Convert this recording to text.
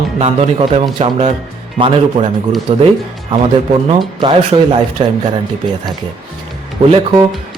নান্দনিকতা এবং চামড়ার মানের উপরে আমি গুরুত্ব দেই। আমাদের পণ্য প্রায়শই life time guarantee পেয়ে থাকে। উল্লেখ্য,